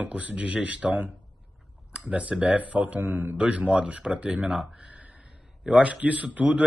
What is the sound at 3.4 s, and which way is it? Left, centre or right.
A man's voice, right.